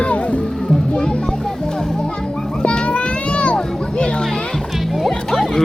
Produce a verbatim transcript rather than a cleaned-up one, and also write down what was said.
เจอแล้วพี่รู้แล้ว